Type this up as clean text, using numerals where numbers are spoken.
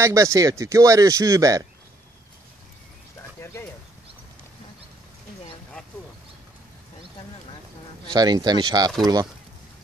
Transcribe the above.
Megbeszéltük, jó erős Über. Igen. Szerintem nem ártana. Szerintem is hátul van.